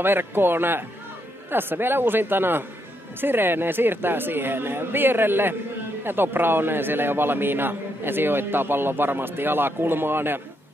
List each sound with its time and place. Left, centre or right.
0.0 s a man's voice: right